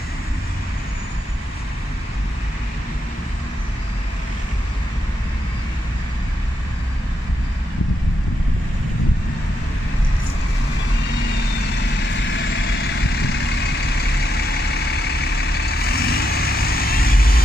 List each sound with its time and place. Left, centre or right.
12.2 s vehicle: left